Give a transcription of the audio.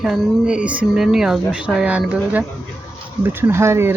Kendi isimlerini yazmışlar yani böyle. Bütün her yere.